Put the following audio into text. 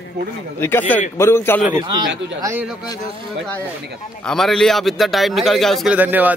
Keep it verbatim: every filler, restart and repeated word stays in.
विकास sir, बरोबर चालू रखो. हमारे लिए आप इतना टाइम निकाल के आए, उसके लिए धन्यवाद.